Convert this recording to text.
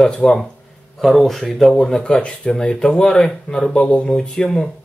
Вам хорошие и довольно качественные товары на рыболовную тему.